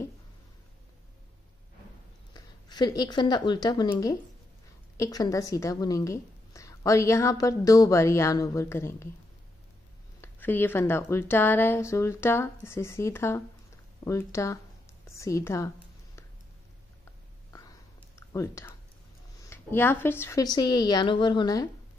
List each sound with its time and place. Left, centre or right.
2.3 s speech: centre
4.9 s a woman's voice: centre
10.2 s a woman's voice: centre
18.1 s a sound: centre
19.5 s a woman's voice: centre